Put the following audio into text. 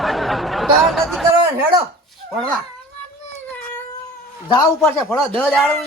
ઉતાવળ નથી કરવાની, હેડો ભણવા જાવું પડશે. ભણવા 10 દાડો.